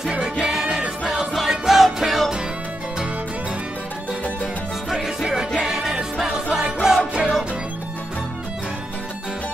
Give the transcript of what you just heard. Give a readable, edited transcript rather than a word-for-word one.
Here again and it smells like roadkill. Spring is here again and it smells like roadkill.